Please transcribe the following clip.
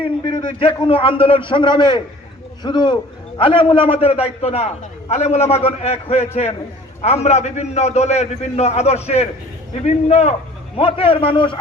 বিরোধী যে কোনো আন্দোলন সংগ্রামে শুধু আলেম উলামাদের দায়িত্ব না, আলেম উলামাগণ এক হয়েছেন। আমরা বিভিন্ন দলের, বিভিন্ন আদর্শের, বিভিন্ন মতের মানুষ।